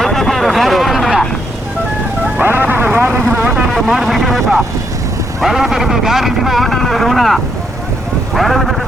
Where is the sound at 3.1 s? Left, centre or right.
Right.